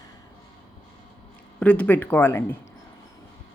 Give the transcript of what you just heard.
రుద్ది పెట్టుకోవాలండి.